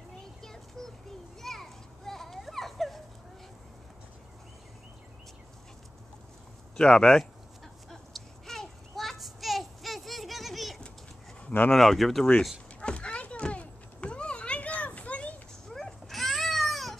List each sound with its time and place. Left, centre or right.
0.4 s child singing: centre
1.4 s children playing: centre
6.8 s a sound: centre
11.7 s speech: centre
12.8 s children playing: centre
15.7 s dog: centre